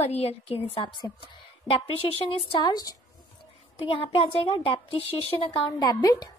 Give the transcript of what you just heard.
Per year के हिसाब से। Depreciation is charge, तो यहाँ पे आ जाएगा depreciation account debit.